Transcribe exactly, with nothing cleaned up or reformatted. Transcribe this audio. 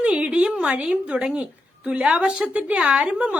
ഇടിയും മഴയും തുടങ്ങി. തുലാവർഷത്തിന്റെ ആരംഭം.